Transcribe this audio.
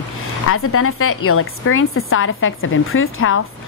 As a benefit, you'll experience the side effects of improved health,